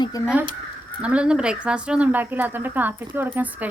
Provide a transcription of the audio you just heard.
നിൽക്കുന്നത്. നമ്മളിന്ന് ബ്രേക്ക്ഫാസ്റ്റ് ഒന്നും ഉണ്ടാക്കില്ലാത്തതുകൊണ്ട് കാക്കയ്ക്ക് കൊടുക്കാൻ.